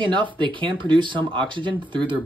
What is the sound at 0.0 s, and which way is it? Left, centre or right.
Speech, centre.